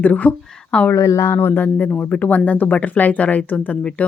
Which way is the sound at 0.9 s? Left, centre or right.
Left.